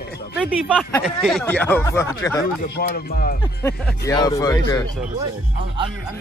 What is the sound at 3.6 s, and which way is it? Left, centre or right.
Speech, centre.